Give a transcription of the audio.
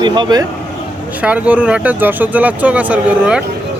হবে ষাঁড় গরুর হাটে, যশোর জেলার চৌগাছার গরুর হাট।